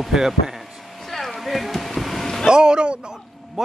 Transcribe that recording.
Pair of pants. Oh, don't, no.